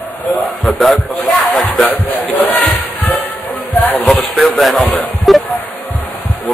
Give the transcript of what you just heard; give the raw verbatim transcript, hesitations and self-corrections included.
Vanuit buik, vanuit je buik, intuïtief, van wat er speelt bij een ander.